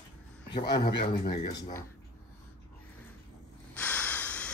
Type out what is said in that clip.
Ich habe 1,5 Jahre nicht mehr gegessen da.